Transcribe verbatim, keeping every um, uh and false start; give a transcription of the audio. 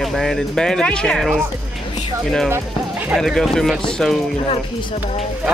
Abandoned, abandoned the channel. You know, I had to go through much, so, you know.